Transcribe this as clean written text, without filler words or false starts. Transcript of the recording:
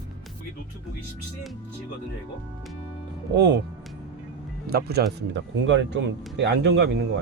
여기 노트북이 17인치거든요, 이거. 오, 나쁘지 않습니다. 공간이 좀 안정감 있는 것 같아요.